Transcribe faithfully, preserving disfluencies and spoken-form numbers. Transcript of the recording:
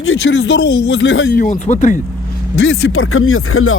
Иди через дорогу возле ГАИ, вон, смотри. двести паркомест халява.